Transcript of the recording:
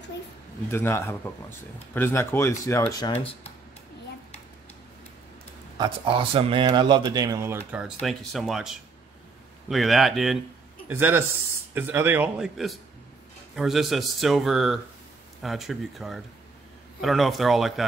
Sleeve? It does not have a Pokemon sleeve. But isn't that cool? You see how it shines? Yep. That's awesome, man. I love the Damian Lillard cards. Thank you so much. Look at that, dude. Is that a? Are they all like this? Or is this a silver tribute card? I don't know if they're all like that.